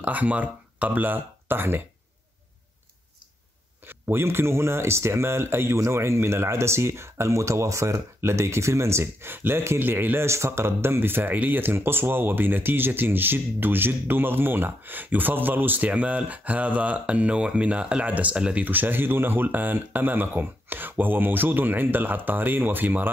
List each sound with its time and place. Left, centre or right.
0.0 s speech: right
3.8 s speech: right
10.2 s speech: right